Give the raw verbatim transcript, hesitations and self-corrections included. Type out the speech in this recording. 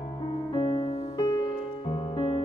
(no speech)